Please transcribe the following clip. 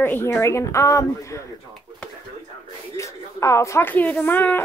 Here, Reagan. I'll talk to you tomorrow.